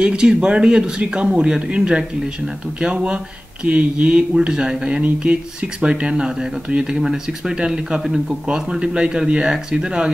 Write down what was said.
एक चीज़ बढ़ रही है, दूसरी कम हो रही है, तो इनडायरेक्ट रिलेशन है। तो क्या हुआ कि ये उल्ट जाएगा, यानी कि 6/10 आ जाएगा। तो ये देखिए मैंने 6/10 लिखा, फिर उनको क्रॉस मल्टीप्लाई कर दिया, एक्स इधर आ।